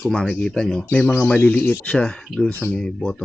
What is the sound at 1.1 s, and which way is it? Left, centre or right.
Speech, left.